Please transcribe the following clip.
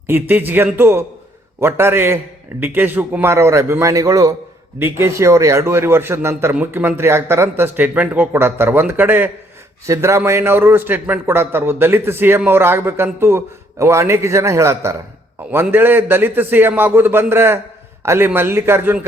ಇತ್ತೀಚೆಗಂತೂ ಒಟ್ಟಾರೆ ಡಿ.ಕೆ. ಶಿವಕುಮಾರ್ ಅವರ ಅಭಿಮಾನಿಗಳು ಡಿ.ಕೆ.ಶಿ ಅವರು 2.5 ವರ್ಷದ ನಂತರ ಮುಖ್ಯಮಂತ್ರಿ ಆಗ್ತಾರಂತ ಸ್ಟೇಟ್ಮೆಂಟ್ಗಳು ಕೊಡತ್ತಾರೆ. ಒಂದು ಕಡೆ ಸಿದ್ದರಾಮಯ್ಯನವರು ಸ್ಟೇಟ್ಮೆಂಟ್ ಕೊಡತ್ತಾರೆ, ದಲಿತ CM ಅವ್ರು ಆಗ್ಬೇಕಂತೂ ಅನೇಕ ಜನ ಹೇಳತ್ತಾರೆ. ಒಂದೇಳೆ ದಲಿತ CM ಆಗೋದು ಬಂದ್ರೆ ಅಲ್ಲಿ ಮಲ್ಲಿಕಾರ್ಜುನ್.